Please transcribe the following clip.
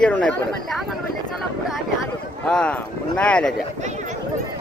गेलो नाही परत. आम्हाला म्हणले चला पुढं, आम्ही आलो. हा, मग नाही आल्या त्या.